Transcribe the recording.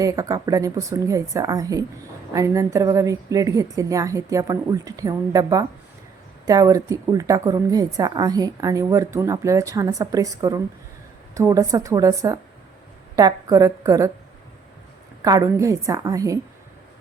एका कापडाने पुसून घ्यायचं आहे. आणि नंतर बघा, मी एक प्लेट घेतलेली आहे, ती आपण उलटी ठेवून डब्बा त्यावरती उलटा करून घ्यायचा आहे आणि वरतून आपल्याला छान असा प्रेस करून थोडंसं थोडंसं टॅप करत करत काढून घ्यायचा आहे.